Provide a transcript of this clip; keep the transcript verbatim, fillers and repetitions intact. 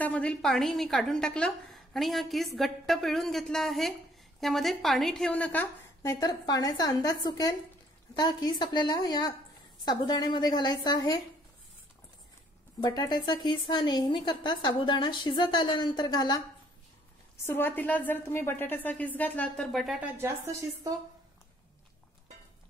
त्यामधील पाणी मी काढून टाकलं आणि हा किस घट्ट पिळून घेतला आहे. यामध्ये पाणी ठेवू नका, नाहीतर पाण्याचा अंदाज चुकेल. आता हा किस आपल्याला या साबुदाण्यामध्ये घालायचा आहे. बटाट्याचा किस हा नेहमी करता साबुदाणा शिजत आल्यानंतर घाला. सुरुवातीला जर तुम्ही बटाट्याचा किस घातला तर बटाटा जास्त शिजतो.